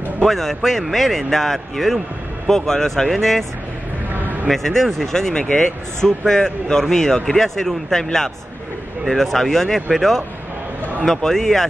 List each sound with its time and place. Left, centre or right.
0.3 s speech: centre
4.1 s a sound: right
4.5 s speech: centre